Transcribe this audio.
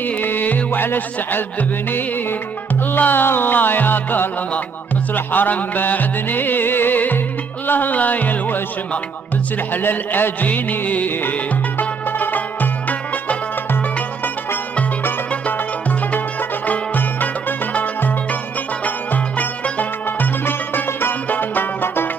وعلاش تعذبني؟ الله الله يا ظلمة مثل الحرم بعدني، الله الله يا الوشمة بنت الحلال أجيني.